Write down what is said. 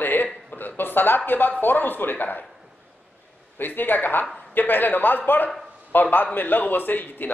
तो सलात के बाद फौरन उसको लेकर आए। तो इसलिए क्या कहा कि पहले नमाज पढ़ और बाद में लग़व से इज्तिनाब।